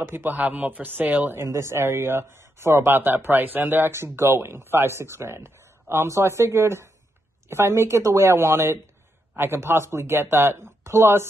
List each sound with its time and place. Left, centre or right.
0.0 s speech: right
1.5 s speech: right